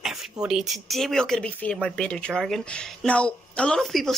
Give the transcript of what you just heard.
Everybody, today we are going to be feeding my bearded dragon. Now, a lot of people